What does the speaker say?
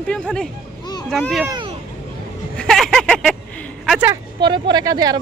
Jumping thani. Jumping. Acha, pore pore kade aro.